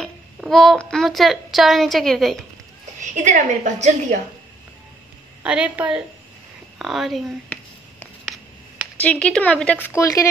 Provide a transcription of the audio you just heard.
वो मुझसे चाय नीचे गिर गई। इधर आ मेरे पास, जल्दी आ। अरे पर आ रही हूँ। चिंकी तुम अभी तक स्कूल के लिए।